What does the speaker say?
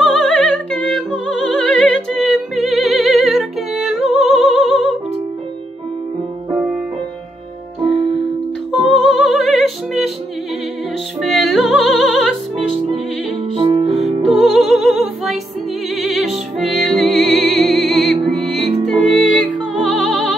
Heilge Maid mir gelobt. Täusch mich nicht, verlass mich nicht, du weißt nicht, wie lieb ich dich hab.